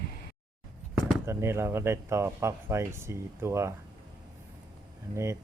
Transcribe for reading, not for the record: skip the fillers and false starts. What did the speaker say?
ตอนนี้เราก็ได้ต่อปลั๊กไฟ 4 ตัว อันนี้